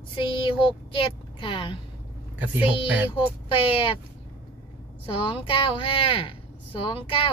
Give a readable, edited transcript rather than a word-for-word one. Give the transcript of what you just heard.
467 ค่ะ กับ 468 468 295 29